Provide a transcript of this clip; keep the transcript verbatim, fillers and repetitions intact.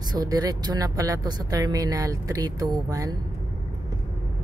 So, diretso na pala to sa Terminal three two one.